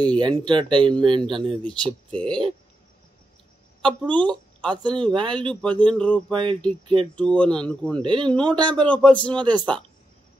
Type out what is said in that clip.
Entertainment అనేది చెప్తే అప్పుడు అతని వాల్యూ 15 రూపాయల టికెట్ అని అనుకుంటే నేను 150 రూపాయల సినిమా తెస్తా.